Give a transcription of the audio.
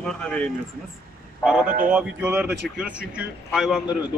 Da beğeniyorsunuz. Arada doğa videoları da çekiyoruz çünkü hayvanları ve